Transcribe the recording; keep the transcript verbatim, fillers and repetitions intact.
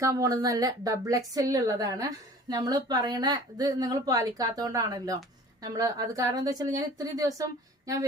പോണത് നല്ല ഡബിൾ എക്സലുള്ളതാണ്. നമ്മൾ പറയണ ഇത് നിങ്ങൾ പാലിക്കാത്തതുകൊണ്ടാണല്ലോ നമ്മൾ അത്. കാരണം എന്താ വെച്ചാൽ ഞാൻ ഇത്രയും ദിവസം ഞാൻ.